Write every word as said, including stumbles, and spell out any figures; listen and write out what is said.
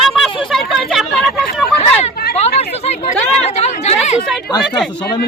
বাবা সুসাইড করেছে, আপনারা প্রশ্ন করবেন? বাবা সুসাইড করেছে, সুসাইড করেছে। সবাই।